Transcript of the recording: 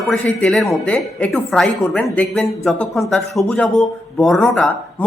করে সেই তেলের মধ্যে একটু ফ্রাই করবেন, দেখবেন যতক্ষণ তার সবুজাভ বর্ণটা।